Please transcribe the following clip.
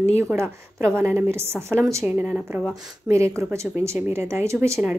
కూడా ప్రభా నాయన మీరు సఫలం చేయండి నాయన ప్రభా. మీరే కృప చూపించి, మీరే దయ చూపించి.